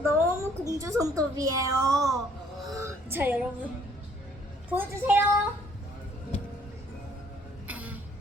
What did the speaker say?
너무 공주 손톱이에요. 자, 여러분 보여주세요.